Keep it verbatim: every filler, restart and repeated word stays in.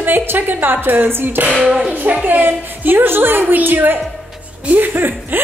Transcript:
Make chicken nachos, you do chicken. Usually we do it.